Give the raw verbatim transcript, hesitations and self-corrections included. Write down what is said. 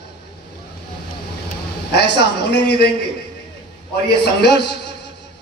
ऐसा हम होने नहीं देंगे। और ये संघर्ष।